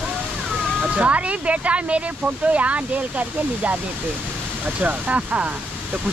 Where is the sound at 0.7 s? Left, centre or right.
Right.